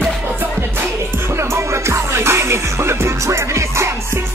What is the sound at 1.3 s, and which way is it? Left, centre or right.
Music, right.